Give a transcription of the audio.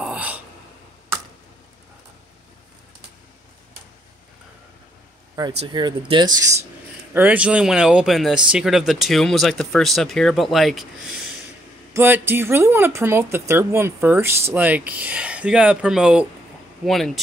Alright, so here are the discs. Originally, when I opened this, Secret of the Tomb was like the first up here, but do you really want to promote the third one first? Like, you gotta promote 1 and